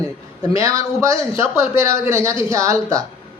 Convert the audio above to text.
તો મહેમાન ઊભા છે ને ચપ્પલ પહેર્યા વગર ત્યાંથી છે હાલતા.